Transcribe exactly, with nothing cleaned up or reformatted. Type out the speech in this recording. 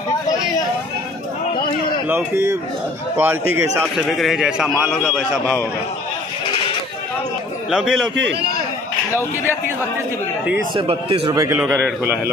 लौकी क्वालिटी के हिसाब से बिक रही है, जैसा माल होगा वैसा भाव होगा। लौकी लौकी लौकी भी तीस बत्तीस की बिक रही है। तीस से बत्तीस रुपए किलो का रेट खुला है।